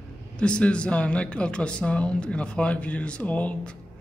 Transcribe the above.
This is a neck ultrasound in a 5 years old.